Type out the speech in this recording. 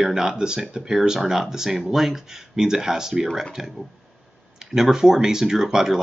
Are not the same, the pairs are not the same length, means it has to be a rectangle. Number 4, Mason drew a quadrilateral.